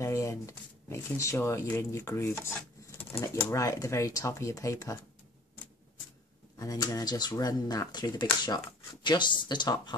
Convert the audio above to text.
Very end, making sure you're in your grooves and that you're right at the very top of your paper. And then you're going to just run that through the Big Shot, just the top